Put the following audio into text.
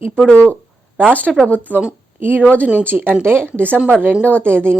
ఇప్పుడు రాష్ట్ర ప్రభుత్వం ఈ రోజు నుంచి అంటే డిసెంబర్ 2వ తేదీ.